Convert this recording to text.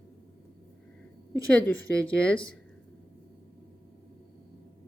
3'e düşüreceğiz.